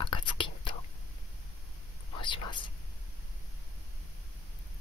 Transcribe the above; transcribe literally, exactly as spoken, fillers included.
赤ずきんと申します。